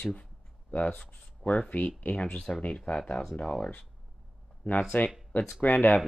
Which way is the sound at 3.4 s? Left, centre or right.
Centre.